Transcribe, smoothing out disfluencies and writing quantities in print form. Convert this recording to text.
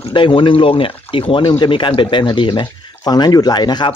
ได้หัวหนึ่งลงเนี่ยอีกหัวหนึ่งจะมีการเปลี่ยนแปลงทันทีเห็นไหมฝั่งนั้นหยุดไหลนะครับ